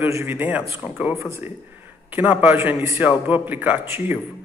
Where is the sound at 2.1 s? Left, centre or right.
Right.